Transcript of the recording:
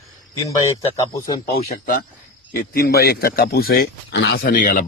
3 bye 1चा कापूस पण पाहू शकता. हे 3 बाय 1चा कापूस आहे आणि असा निघाला.